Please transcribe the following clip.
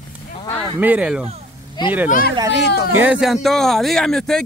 Mírelo, mírelo. ¿Qué se antoja? Dígame usted.